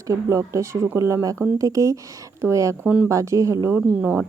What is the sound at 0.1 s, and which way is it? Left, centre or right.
Speech, right.